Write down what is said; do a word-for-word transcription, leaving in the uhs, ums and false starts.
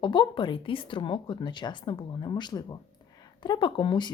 Обом перейти струмок одночасно було неможливо. Треба комусь.